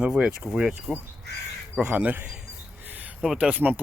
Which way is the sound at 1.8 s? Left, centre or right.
Centre.